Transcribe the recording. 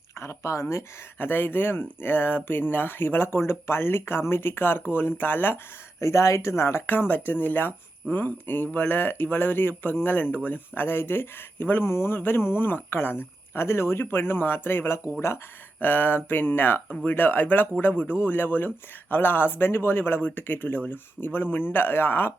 അറപ്പാന്ന്. അതായത് പിന്നെ ഇവളെ കൊണ്ട് പള്ളി കമ്മിറ്റിക്കാർക്ക് പോലും തല ഇതായിട്ട് നടക്കാൻ പറ്റുന്നില്ല. ഇവളെ ഒരു പെങ്ങളുണ്ട് പോലും. അതായത് ഇവർ മൂന്ന് മക്കളാണ്. അതിലൊരു പെണ്ണ് മാത്രമേ ഇവളെ കൂടെ പിന്നെ ഇവളെ കൂടെ വിടൂല്ല പോലും. അവളെ ഹസ്ബൻഡ് പോലും ഇവളെ വീട്ടിൽ കയറ്റില്ല പോലും. ഇവൾ ആ.